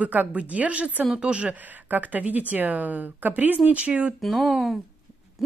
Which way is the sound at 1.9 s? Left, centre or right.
Right.